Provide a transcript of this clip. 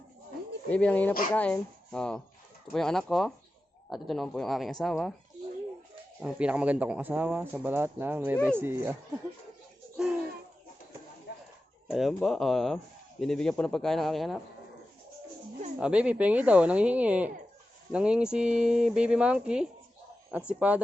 Baby, nanghihingi ng pagkain. Oh. Ito po yung anak ko. At ito naman po yung aking asawa. Ang pinakamaganda kong asawa sa balat ng Nueva Ecija. Ayan po. Oh. Binibigyan po ng pagkain ng aking anak. Ah, baby, pengi daw. Nanghihingi. Nanghihingi si Baby Monkey. At si Father.